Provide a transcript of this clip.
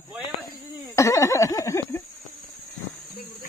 Buaya masih di sini.